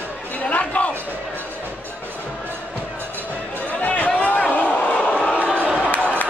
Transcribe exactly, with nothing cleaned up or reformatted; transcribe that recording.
¡Tira el arco!